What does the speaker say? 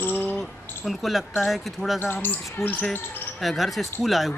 तो उनको लगता है कि थोड़ा सा हम स्कूल से घर से स्कूल आए हुए।